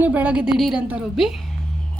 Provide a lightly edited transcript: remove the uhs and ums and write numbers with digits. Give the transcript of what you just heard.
ಬೆಳಗ್ಗೆ ದಿಢೀರಂತ ರುಬ್ಬಿ.